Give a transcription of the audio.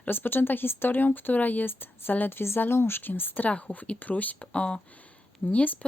Rozpoczęta historią, która jest zaledwie zalążkiem strachów i próśb o niespełnionych.